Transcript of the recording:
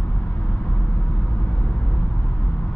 (no speech)